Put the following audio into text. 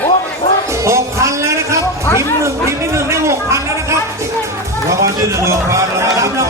6,000แล้วนะครับ ทีมหนึ่งทีมที่หนึ่งได้6,000แล้วนะครับ รางวัลที่หนึ่ง6,000 ครับราง